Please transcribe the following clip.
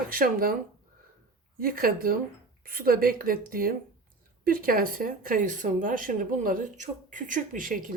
Akşamdan yıkadım, suda beklettiğim bir kase kayısım var. Şimdi bunları çok küçük bir şekilde.